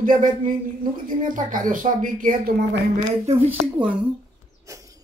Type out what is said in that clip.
O diabetes nunca tinha me atacado. Eu sabia que era, tomava remédio, tenho 25 anos. Né?